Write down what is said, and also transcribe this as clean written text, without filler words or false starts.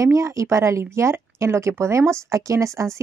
Y para aliviar en lo que podemos a quienes han sido.